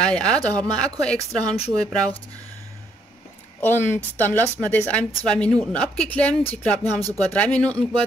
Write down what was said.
Auch, da haben wir auch keine extra Handschuhe gebraucht. Und dann lasst man das 1, 2 Minuten abgeklemmt. Ich glaube, wir haben sogar 3 Minuten gewartet.